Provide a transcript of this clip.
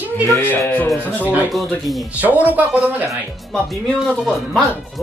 理学者。そう、小6の時に。小6は子供じゃないよ。まあ微妙なところだね。まあでも子